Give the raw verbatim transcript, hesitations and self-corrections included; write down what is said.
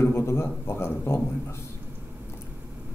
ることがわかると思います。